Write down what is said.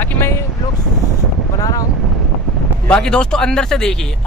बाकी मैं ये व्लॉग बना रहा हूँ। बाकी दोस्तों अंदर से देखिए।